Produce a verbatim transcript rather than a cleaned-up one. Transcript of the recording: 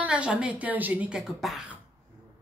N'a jamais été un génie quelque part.